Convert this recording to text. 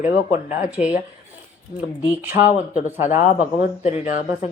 విడవకుండా చేయ దీక్షావంతుడు. సదా భగవంతుని నామ.